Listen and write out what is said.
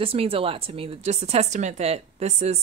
This means a lot to me. Just a testament that this is